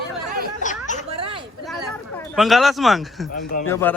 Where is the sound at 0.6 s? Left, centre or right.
Left.